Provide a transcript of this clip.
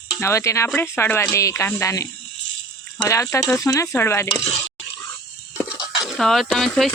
હવે તેને આપણે સડવા દઈએ. કાંદાને હલાવતા જશું ને સડવા દેશું. તો હવે તમે જોઈ.